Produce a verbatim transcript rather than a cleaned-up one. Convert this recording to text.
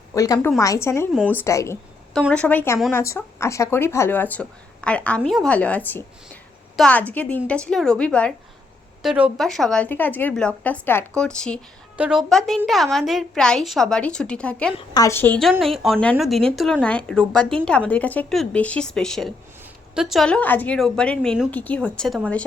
Welcome to my channel Mou's Diary. তোমরা সবাই কেমন আছো? আশা করি ভালো আছো, আর আমিও ভালো আছি। তো আজকে দিনটা ছিল রবিবার। তো রোববার সকাল থেকে আজকের ব্লগটা স্টার্ট করছি। তো রোববার দিনটা আমাদের প্রায় সবারই ছুটি থাকে, আর সেই জন্যই অন্যান্য দিনের তুলনায় রোববার দিনটা আমাদের কাছে একটু বেশি স্পেশাল। তো চলো, আজকে রোববারের মেনু কী কী হচ্ছে তোমাদের।